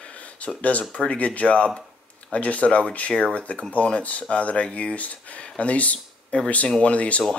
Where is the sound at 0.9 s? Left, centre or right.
Left.